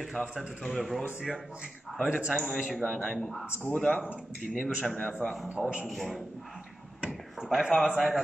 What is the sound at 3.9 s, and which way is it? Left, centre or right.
Speech, right.